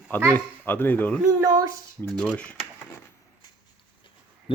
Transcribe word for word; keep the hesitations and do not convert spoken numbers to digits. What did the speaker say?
Adı, adı neydi onun? Minnoş. Minnoş.